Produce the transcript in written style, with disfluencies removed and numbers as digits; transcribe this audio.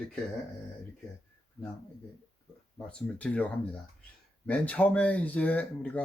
이렇게 그냥 이게 말씀을 드리려고 합니다. 맨 처음에 이제 우리가